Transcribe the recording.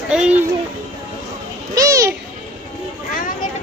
এই যে কি? আমাকে।